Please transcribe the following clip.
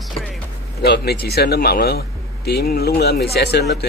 Rồi mình chỉ sơn lớp mỏng thôi, tí lúc nữa mình sẽ sơn lớp thứ.